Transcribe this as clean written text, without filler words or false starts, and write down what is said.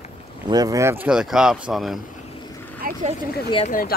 We have to call the cops on him. I trust him because he hasn't adopted.